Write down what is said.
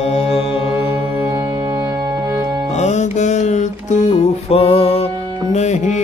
अगर तूफान नहीं।